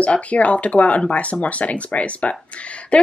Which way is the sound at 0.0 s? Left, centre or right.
Left.